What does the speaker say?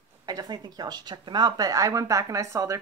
I definitely think y'all should check them out. But I went back and I saw their